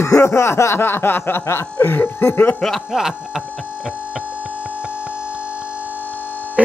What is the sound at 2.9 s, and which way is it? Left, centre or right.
Speech, centre.